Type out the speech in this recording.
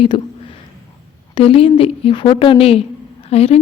తెలియంది ఈ ఫోటోని ఐరన్.